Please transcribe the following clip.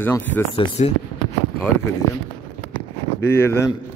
Size sesi tarif edeceğim. Bir yerden.